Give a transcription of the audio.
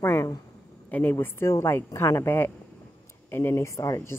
Round, and they were still like kind of back, and then they started just